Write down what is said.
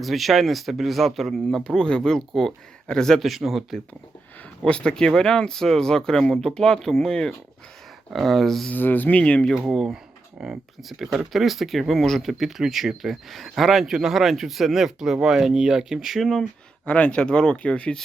Звичайний стабілізатор напруги вилку розеточного типу. Ось такий варіант. Це за окрему доплату. Ми змінюємо його, в принципі, характеристики, ви можете підключити. На гарантію це не впливає ніяким чином. Гарантія 2 роки офіційна.